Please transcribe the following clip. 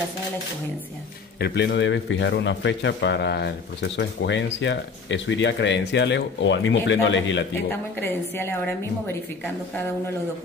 La escogencia. El Pleno debe fijar una fecha para el proceso de escogencia. ¿Eso iría a credenciales o al mismo Pleno Legislativo? Estamos en credenciales ahora mismo verificando cada uno de los documentos.